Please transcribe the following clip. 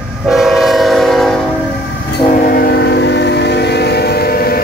(no speech)